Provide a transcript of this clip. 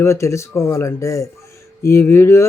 తెలుసుకోవాలంటే ఈ వీడియో.